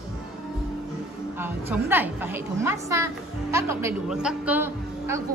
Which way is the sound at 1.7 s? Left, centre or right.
Centre.